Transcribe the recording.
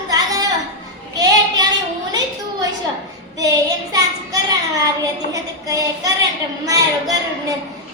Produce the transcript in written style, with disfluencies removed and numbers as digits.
આગળ આવ્યો કે ટેણી, હું નહીં, તું હશો. તે એની સાસ કરણ વાળી હતી. હે તે કયે કરંટ માર્યો ગરુડને.